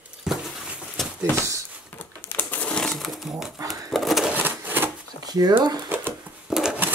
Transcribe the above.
This is a bit more secure.